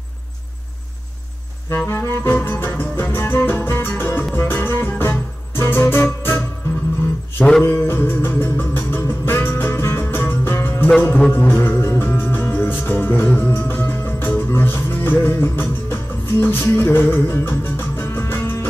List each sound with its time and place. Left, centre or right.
1.7 s music: left
7.6 s music: left